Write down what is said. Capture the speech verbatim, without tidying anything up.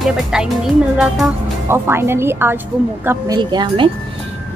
But time नहीं मिल रहा था और फाइनली आज वो मौका मिल गया हमें।